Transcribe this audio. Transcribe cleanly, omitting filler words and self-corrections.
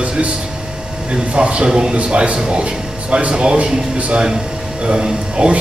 Das ist im Fachjargon das weiße Rauschen. Das weiße Rauschen ist ein Rauschen.